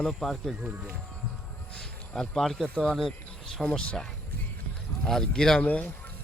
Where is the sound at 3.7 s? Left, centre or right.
Centre.